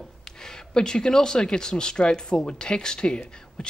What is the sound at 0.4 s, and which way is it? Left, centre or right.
Speech, centre.